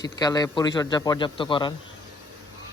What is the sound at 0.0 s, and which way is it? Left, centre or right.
Speech, centre.